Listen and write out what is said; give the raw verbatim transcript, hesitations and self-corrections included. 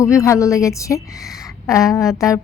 খুবই ভালো লেগেছে। তারপর।